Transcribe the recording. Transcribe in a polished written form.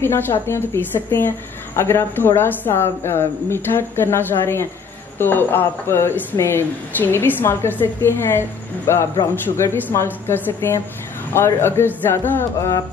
पीना चाहते हैं तो पी सकते हैं। अगर आप थोड़ा सा मीठा करना चाह रहे हैं तो आप इसमें चीनी भी इस्तेमाल कर सकते हैं, ब्राउन शुगर भी इस्तेमाल कर सकते हैं। और अगर ज़्यादा आप